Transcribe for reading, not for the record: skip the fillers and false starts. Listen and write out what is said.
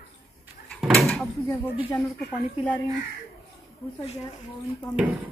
अब जो है वो भी जानवर को पानी पिला रही हूँ। भूसा जो है वो उनको हमने।